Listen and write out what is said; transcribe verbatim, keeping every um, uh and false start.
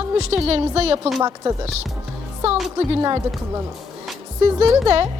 Müşterilerimize yapılmaktadır. Sağlıklı günlerde kullanın. Sizleri de.